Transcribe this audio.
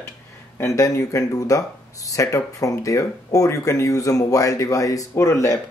And then you can do the setup from there, or you can use a mobile device or a laptop.